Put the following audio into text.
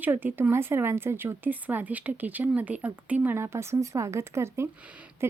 ज्योती तुम्हा सर्वांचं ज्योती स्वादिष्ट किचनमध्ये अगदी मनापासून स्वागत करते. तर